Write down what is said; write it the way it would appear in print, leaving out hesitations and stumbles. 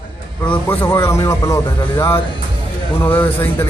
Pero después se juega la misma pelota. En realidad, uno debe ser inteligente.